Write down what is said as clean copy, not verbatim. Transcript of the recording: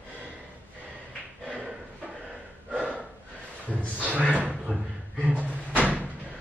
1, 2, 3, 4.